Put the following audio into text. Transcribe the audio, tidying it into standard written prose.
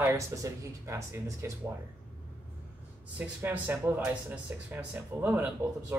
Higher specific heat capacity, in this case water. 6 gram sample of ice and a 6 gram sample of aluminum both absorb